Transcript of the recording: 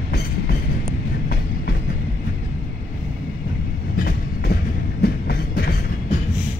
(no speech)